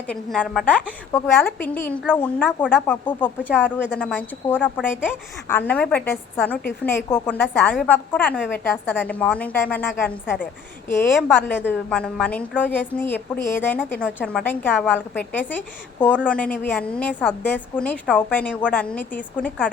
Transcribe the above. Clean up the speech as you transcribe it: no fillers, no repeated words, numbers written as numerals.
తింటున్నారనమాట. ఒకవేళ పిండి ఇంట్లో ఉన్నా కూడా పప్పు చారు ఏదైనా మంచి కూర అప్పుడైతే అన్నమే పెట్టేస్తాను, టిఫిన్ వేయకోకుండా. శాన్వి పాపకు కూడా అన్నమే పెట్టేస్తానండి మార్నింగ్ టైం అయినా కానీ సరే, ఏం పర్లేదు. మనం మన ఇంట్లో చేసిన ఎప్పుడు ఏదైనా తినొచ్చు అనమాట. ఇంకా వాళ్ళకి పెట్టేసి కూరలోనే ఇవి అన్నీ సర్దేసుకుని స్టవ్ పైన కూడా అన్నీ తీసుకుని.